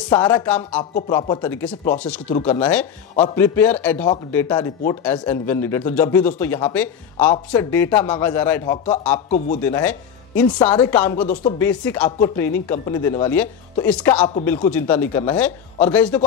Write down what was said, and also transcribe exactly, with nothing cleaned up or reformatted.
सारा काम आपको प्रॉपर तरीके से प्रोसेस के थ्रू करना है और prepare ad hoc data report as and when needed. तो जब भी दोस्तों यहाँ पे आपसे डेटा मांगा जा रहा है एडहॉक का, आपको वो देना है। इन सारे काम को दोस्तों बेसिक आपको ट्रेनिंग कंपनी देने वाली है, तो इसका आपको बिल्कुल चिंता नहीं करना है। और गाइस देखो।